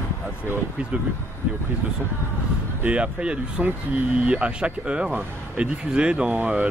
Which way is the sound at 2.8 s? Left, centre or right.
Centre.